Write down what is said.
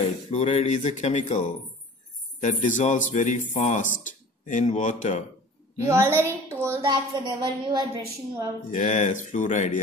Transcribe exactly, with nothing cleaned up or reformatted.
Fluoride is a chemical that dissolves very fast in water. You already told that whenever we were brushing our Yes, fluoride.